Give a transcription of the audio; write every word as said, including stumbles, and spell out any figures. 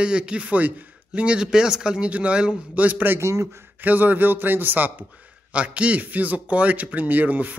Aqui foi linha de pesca, linha de nylon, dois preguinhos, resolveu o trem do sapo. Aqui fiz o corte primeiro no